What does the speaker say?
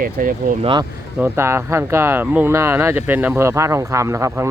ตชัยภูมิเนาะหลวงตาท่านก็มุ่งหน้าน่าจะเป็นอำเภอพระทองคำนะครับข้าง